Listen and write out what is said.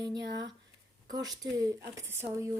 Koszty akcesoriów.